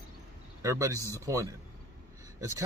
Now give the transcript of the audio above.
Everybody's disappointed. It's kind